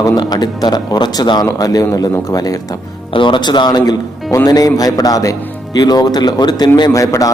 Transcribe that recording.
അടിത്തറ ഉറച്ചതാണോ അല്ലയോ എന്നുള്ളത് നമുക്ക് വിലയിരുത്താം. അത് ഉറച്ചതാണെങ്കിൽ ഒന്നിനെയും ഭയപ്പെടാതെ, ഈ ലോകത്തിൽ ഒരു തിന്മയും ഭയപ്പെടാതെ.